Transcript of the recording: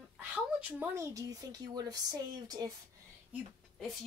How much money do you think you would have saved if you